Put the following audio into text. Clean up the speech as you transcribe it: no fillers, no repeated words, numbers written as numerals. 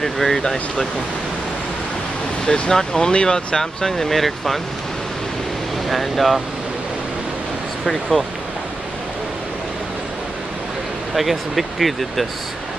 Very nice looking. So it's not only about Samsung, they made it fun, and it's pretty cool. I guess Bigtree did this.